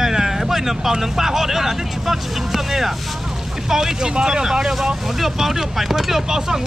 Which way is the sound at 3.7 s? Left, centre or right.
Right.